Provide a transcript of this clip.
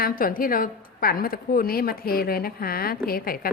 นำส่วนที่เราปั่นเมื่อสักครู่นี้มาเทเลยนะคะ เทใส่กระ